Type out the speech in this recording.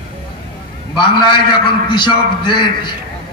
বাংলায় যখন কৃষকদের